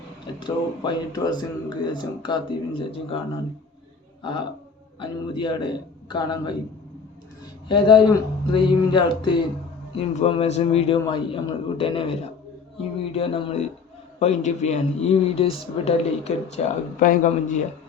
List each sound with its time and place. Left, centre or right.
0.3 s speech: centre
4.2 s a man's voice: centre
7.7 s a man's voice: centre